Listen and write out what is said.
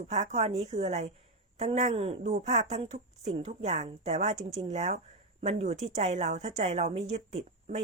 ภะข้อนี้คืออะไร ทั้งนั่งดูภาพทั้งทุกสิ่งทุกอย่าง แต่ว่าจริง ๆ แล้วมันอยู่ที่ใจเรา ถ้าใจเราไม่ยึดติดไม่